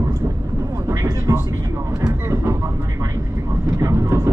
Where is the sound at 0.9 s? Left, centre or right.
Right.